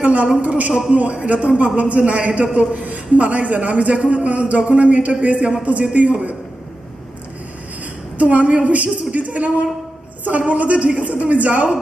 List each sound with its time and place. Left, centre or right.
0.0 s a man's voice: right
8.2 s a man's voice: right